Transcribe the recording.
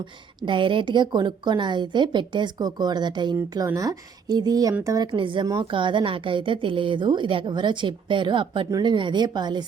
డైరెక్ట్గా కొనుక్కొని అయితే పెట్టేసుకోకూడదట ఇంట్లోన. ఇది ఎంతవరకు నిజమో కాదో నాకైతే తెలియదు. ఇది ఎవరో చెప్పారు, అప్పటి నుండి నేను అదే పాలిస్తాను.